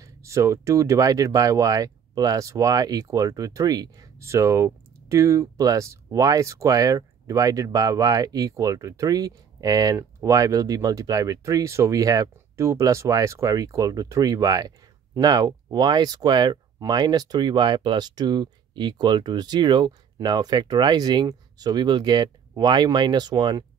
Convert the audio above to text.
So 2 divided by y plus y equal to 3. So 2 plus y square divided by y equal to 3, and y will be multiplied with 3. So we have 2 plus y square equal to 3y. Now y square minus 3y plus 2 equal to 0. Now factorizing, so we will get y minus 1